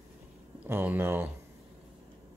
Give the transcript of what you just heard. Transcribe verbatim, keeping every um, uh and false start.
Oh no.